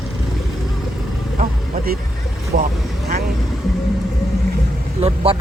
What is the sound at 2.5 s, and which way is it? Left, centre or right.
Speech, right.